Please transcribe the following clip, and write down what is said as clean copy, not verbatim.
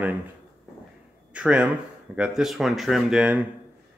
And trim. I got this one trimmed in.